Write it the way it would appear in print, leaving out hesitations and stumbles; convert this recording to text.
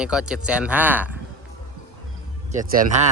นี่ก็750,000 750,000